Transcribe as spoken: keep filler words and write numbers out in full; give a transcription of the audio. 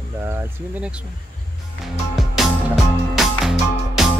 And, uh, I'll see you in the next one.